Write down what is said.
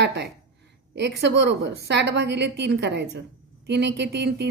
60 आहे. एक्स बरोबर 60 भागिले 3 करायचं. 3 एके 3, 3.